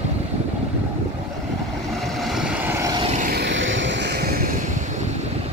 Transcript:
(no speech)